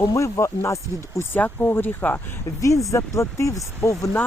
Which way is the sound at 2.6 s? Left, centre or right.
Left.